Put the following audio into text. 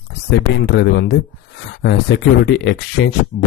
செபின்றது வந்து security exchange.